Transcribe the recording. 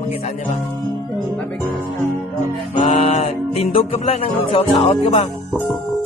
Makita niya ba? Magtindog ka ba nang magsaot-saot ka ba?